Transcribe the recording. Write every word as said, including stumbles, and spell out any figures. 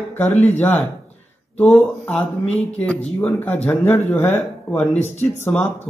कर ली जाए तो आदमी के जीवन का झंझट जो है वह निश्चित समाप्त।